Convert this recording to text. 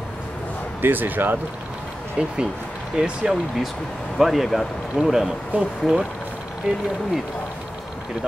Desejado. Enfim, esse é o hibisco variegato Colorama. Com flor, ele é bonito, porque ele dá